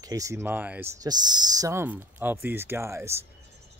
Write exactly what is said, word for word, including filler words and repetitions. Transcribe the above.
Casey Mize, just some of these guys.